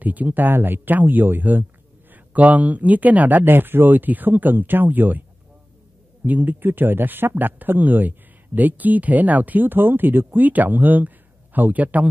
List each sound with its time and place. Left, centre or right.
0.0 s speech: right
6.2 s speech: right